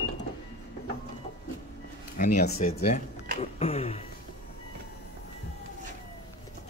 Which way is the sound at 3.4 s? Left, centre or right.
Centre.